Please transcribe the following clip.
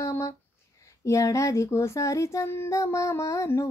ఏడాదికోసారి చందమామ నువ్వు.